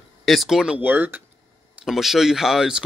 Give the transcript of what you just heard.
It's going to work. I'm going to show you how it's